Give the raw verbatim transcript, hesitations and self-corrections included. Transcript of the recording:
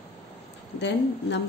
Then number.